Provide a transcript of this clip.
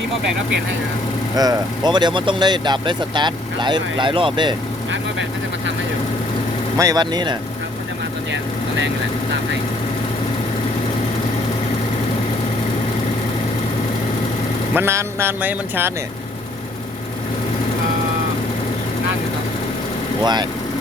มีหม้อแบตมาเปลี่ยนให้อยู่ครับ เออเพราะว่าเดี๋ยวมันต้องได้ดับได้สตาร์ทหลายหลายรอบเด้ ร้านหม้อแบตเขาจะมาทำให้อยู่ ไม่วันนี้นะ ครับเขาจะมาตอนเย็นตอนแรงนี่แหละตามให้ มันนานนานไหมมันชาร์จเนี่ย นานอยู่ครับ วาย